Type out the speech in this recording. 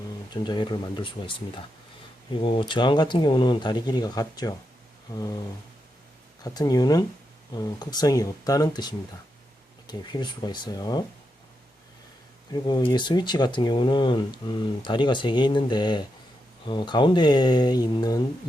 전자회로를 만들 수가 있습니다. 그리고 저항 같은 경우는 다리 길이가 같죠. 같은 이유는 극성이 없다는 뜻입니다. 이렇게 휠 수가 있어요. 그리고 이 스위치 같은 경우는 다리가 3개 있는데 가운데에 있는